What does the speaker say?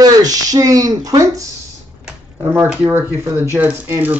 Shane Prince. And a marquee rookie for the Jets, Andrew